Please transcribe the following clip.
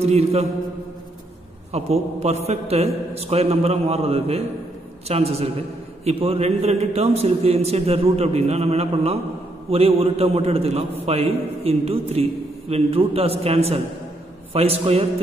3 இருக்கா? அப்போது perfect square நம்பராக மாறுறதுக்கு சான்சஸ் இருக்குது. இப்போது ரெண்டு ரெண்டு டேர்ம்ஸ் இருக்குது inside the root அப்படின்னா நம்ம என்ன பண்ணலாம்? ஒரே ஒரு டேர்ம் மட்டும் எடுத்துக்கலாம். 5 into 3. When root are cancel, 5 square.